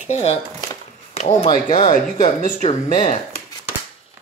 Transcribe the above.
Cat. Oh my God, you got Mr. Met.